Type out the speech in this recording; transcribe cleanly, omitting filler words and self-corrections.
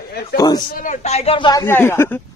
कौन टाइगर भाग जाएगा।